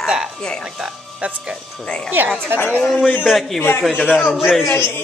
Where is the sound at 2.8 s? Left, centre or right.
Centre.